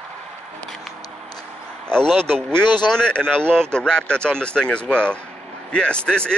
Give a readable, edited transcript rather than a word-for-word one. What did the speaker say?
I love the wheels on it, and I love the wrap that's on this thing as well. Yes, this